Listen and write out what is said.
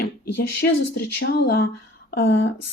Я ще зустрічала.